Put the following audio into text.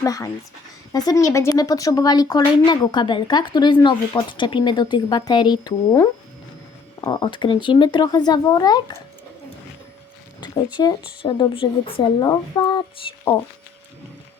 Mechanizm. Następnie będziemy potrzebowali kolejnego kabelka, który znowu podczepimy do tych baterii tu. O, odkręcimy trochę zaworek. Czekajcie, trzeba dobrze wycelować. O.